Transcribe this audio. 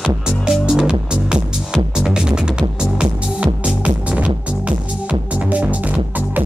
(no speech)